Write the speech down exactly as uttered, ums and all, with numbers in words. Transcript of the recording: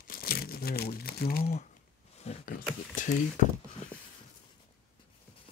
There, there we go. There goes the tape.